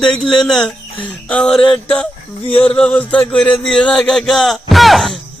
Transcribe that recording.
দেখলে না, আমার একটা বিয়ের ব্যবস্থা করে দিয়ে না কাকা।